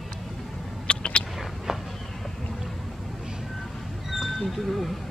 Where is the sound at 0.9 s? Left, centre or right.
Left.